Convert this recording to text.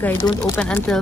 Don't open until